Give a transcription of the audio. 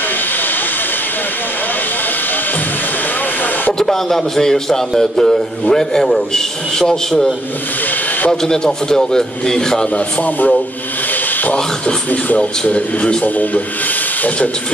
Op de baan, dames en heren, staan de Red Arrows. Zoals Wouter net al vertelde, die gaan naar Farnborough. Prachtig vliegveld in de buurt van Londen. Echt het